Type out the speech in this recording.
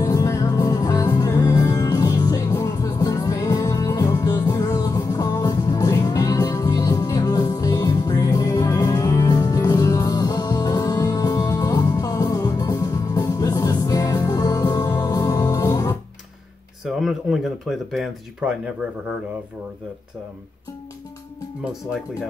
So I'm only going to play the bands that you probably never ever heard of, or that most likely have.